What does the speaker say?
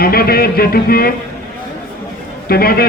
আমাদের যেটুকু তোমাদের।